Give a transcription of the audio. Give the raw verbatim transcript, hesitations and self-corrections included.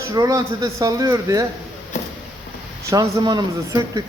Rolantide sallıyor diye şanzımanımızı söktük.